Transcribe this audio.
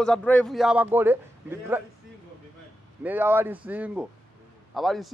Za drive y'abagole n'ebyabali single abali.